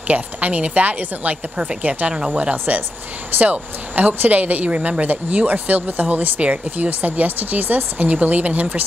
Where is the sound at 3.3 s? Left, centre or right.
Right.